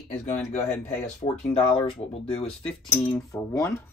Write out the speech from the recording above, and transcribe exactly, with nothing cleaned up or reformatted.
Is going to go ahead and pay us fourteen dollars. What we'll do is fifteen for one.